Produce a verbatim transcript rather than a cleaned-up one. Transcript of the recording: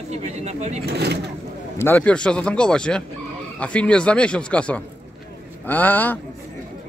I będzie na paliwo. No ale pierwszy trzeba zatankować, nie? A film jest za miesiąc kasa. A?